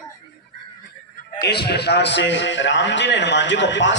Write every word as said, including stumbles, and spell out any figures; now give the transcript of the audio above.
इस प्रकार से राम जी ने हनुमान जी को पास।